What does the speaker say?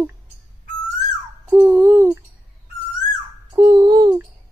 কু কু।